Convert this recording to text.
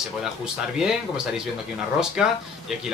Se puede ajustar bien, como estaréis viendo aquí una rosca y aquí